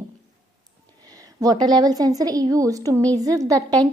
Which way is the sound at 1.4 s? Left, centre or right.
Centre.